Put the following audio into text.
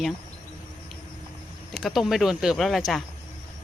แต่ก็ต้มไม่โดนเติบแล้วล่ะจ้ะ